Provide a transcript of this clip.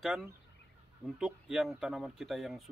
Kan untuk yang tanaman kita yang